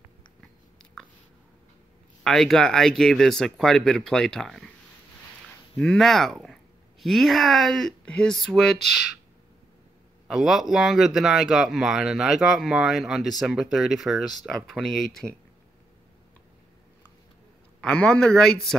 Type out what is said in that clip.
I gave this quite a bit of playtime. Now, he had his Switch a lot longer than I got mine, and I got mine on December 31st of 2018. I'm on the right side.